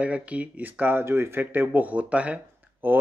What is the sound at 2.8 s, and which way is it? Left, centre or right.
Speech, right.